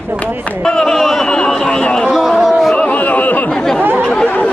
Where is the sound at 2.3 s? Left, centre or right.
Centre.